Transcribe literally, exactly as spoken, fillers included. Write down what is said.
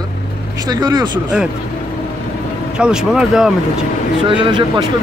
İşte görüyorsunuz. Evet. Çalışmalar devam edecek. Söylenecek başka bir